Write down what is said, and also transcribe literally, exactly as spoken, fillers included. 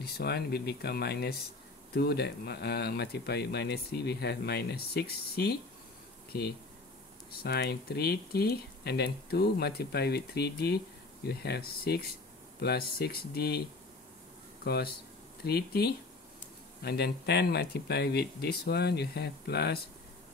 This one will become minus two, that uh, multiply with minus three, we have minus six c. Okay, sine three t, and then two multiply with three d, you have six plus six d cos three t, and then ten multiply with this one, you have plus.